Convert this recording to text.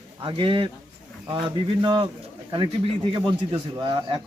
আগে বিভিন্ন কানেক্টিভিটি থেকে বঞ্চিত ছিল।